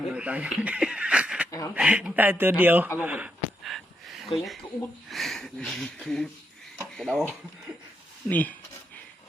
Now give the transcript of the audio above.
ได้ตัวเดียว เอาลงไป เคยกระอุด กระโด นี่